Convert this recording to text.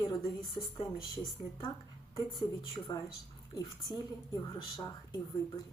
Родовій системі щось не так, ти це відчуваєш і в тілі, і в грошах, і в виборі.